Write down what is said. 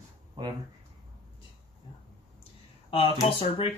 Whatever. Yeah. Call Swordbreaker.